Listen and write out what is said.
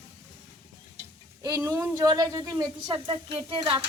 এই নুন জলে যদি মেথি শাকটা কেটে রাখা।